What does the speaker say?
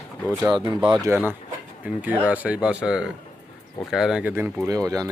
2-4 दिन बाद जो है ना इनकी वैसे ही बस वो कह रहे हैं कि दिन पूरे हो जाने।